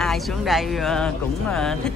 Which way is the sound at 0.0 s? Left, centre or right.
Centre.